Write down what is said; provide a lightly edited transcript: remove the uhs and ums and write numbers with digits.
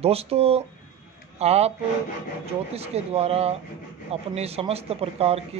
दोस्तों, आप ज्योतिष के द्वारा अपनी समस्त प्रकार की।